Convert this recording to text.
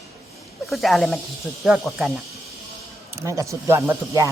ไม่รู้จะอะไรมันสุดยอดกว่ากันอ่ะ มันก็สุดยอดหมดทุกอย่าง